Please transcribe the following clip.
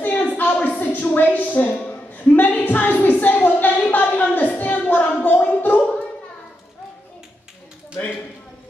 Our situation. Many times we say, "Will anybody understand what I'm going through?"